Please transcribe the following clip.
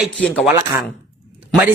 เคียงกับวัดระฆัง ไม่ได้